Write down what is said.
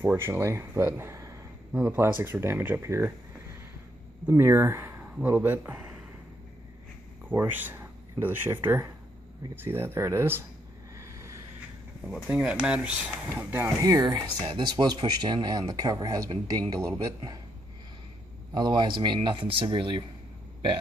Fortunately, but none of the plastics were damaged up here. The mirror, a little bit, of course, into the shifter. You can see that, there it is. The thing that matters down here is that this was pushed in and the cover has been dinged a little bit. Otherwise, I mean, nothing severely bad.